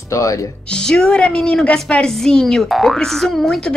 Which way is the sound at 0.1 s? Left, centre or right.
Left.